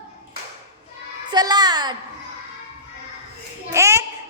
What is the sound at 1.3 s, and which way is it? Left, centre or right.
Child singing, centre.